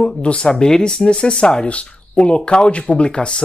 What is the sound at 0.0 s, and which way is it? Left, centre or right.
Speech, left.